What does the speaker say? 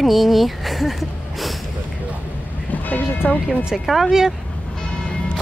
Nini. Także całkiem ciekawie.